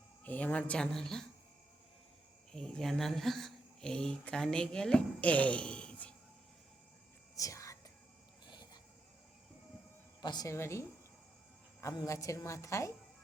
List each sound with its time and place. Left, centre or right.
0.3 s speech: left
2.5 s speech: centre
7.3 s whispering: left
8.4 s a sound: left
10.2 s a woman's voice: left
10.4 s a woman's voice: left
12.0 s a woman's voice: left